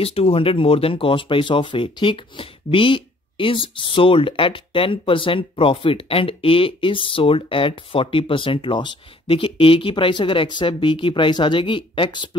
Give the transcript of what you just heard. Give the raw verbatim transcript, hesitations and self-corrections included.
Is two hundred more than cost price of A, ठीक। B is sold at ten percent profit and A is sold at forty percent loss. देखिए ए की price अगर x है, B की price आ जाएगी x।